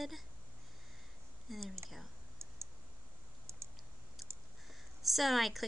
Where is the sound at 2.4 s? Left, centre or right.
Right.